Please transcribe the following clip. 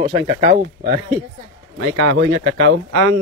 Sang kakao. Ay, may kahoy nga kakao. Ang